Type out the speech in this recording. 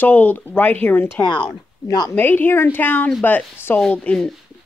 Sold right here in town. Not made here in town, but sold in.